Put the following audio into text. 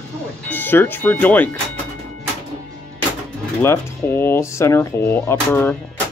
Search for Doink. Left hole, center hole, upper.